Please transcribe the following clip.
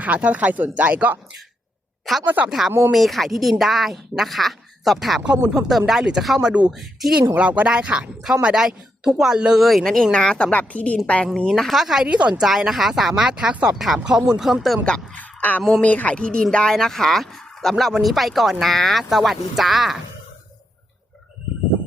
คะถ้าใครสนใจก็ ทักมาสอบถามโมเมขายที่ดินได้นะคะ สอบถามข้อมูลเพิ่มเติมได้หรือจะเข้ามาดูที่ดินของเราก็ได้ค่ะ เข้ามาได้ทุกวันเลยนั่นเองนะสำหรับที่ดินแปลงนี้นะคะถ้าใครที่สนใจนะคะ สามารถทักสอบถามข้อมูลเพิ่มเติมกับ โมเมขายที่ดินได้นะคะสำหรับวันนี้ไปก่อนนะ สวัสดีจ้า